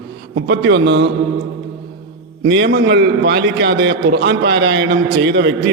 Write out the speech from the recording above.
31. നിയമങ്ങൾ പാലിക്കാതെ ഖുർആൻ പാരായണം ചെയ്ത വ്യക്തി.